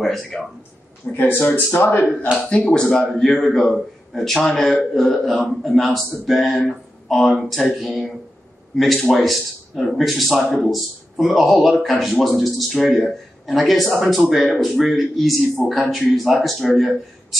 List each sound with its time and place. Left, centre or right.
0.0 s speech: centre
1.1 s speech: left
2.5 s a man's voice: centre